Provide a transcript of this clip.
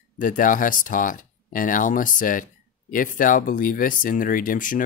that thou hast taught. And Alma said, If thou believest in the redemption